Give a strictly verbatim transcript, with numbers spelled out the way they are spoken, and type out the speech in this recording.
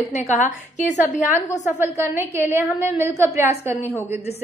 ने कहा कि इस अभियान को सफल करने के लिए हमें मिलकर प्रयास करनी होगी, जिससे।